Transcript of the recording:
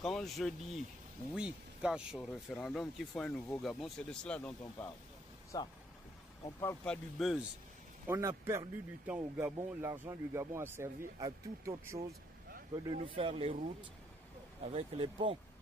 Quand je dis oui, cash au référendum, qu'il faut un nouveau Gabon, c'est de cela dont on parle. Ça, on ne parle pas du buzz. On a perdu du temps au Gabon. L'argent du Gabon a servi à toute autre chose que de nous faire les routes avec les ponts.